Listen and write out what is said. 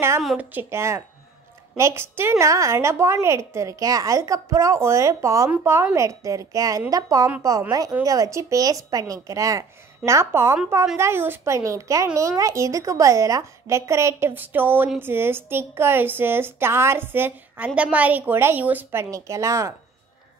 நான் முடிச்சிட்டேன். நெக்ஸ்ட்டு நான் அனபான் எடுத்திருக்கேன். அதுக்கப்புறம் ஒரு பாம்பாம் எடுத்திருக்கேன். அந்த பாம்பாமை இங்கே வச்சு பேஸ்ட் பண்ணிக்கிறேன். நான் பாம்பாம் தான் யூஸ் பண்ணியிருக்கேன். நீங்கள் இதுக்கு பதிலாக decorative stones, stickers, ஸ்டார்ஸு அந்த மாதிரி கூட யூஸ் பண்ணிக்கலாம்.